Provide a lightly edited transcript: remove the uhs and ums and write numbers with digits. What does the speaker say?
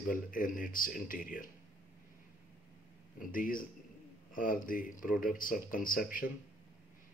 In its interior. These are the products of conception.